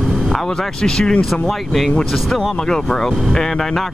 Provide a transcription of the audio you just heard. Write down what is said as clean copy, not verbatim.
I was actually shooting some lightning, which is still on my GoPro, and I knocked